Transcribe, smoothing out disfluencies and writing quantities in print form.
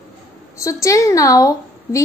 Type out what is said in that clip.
So till now we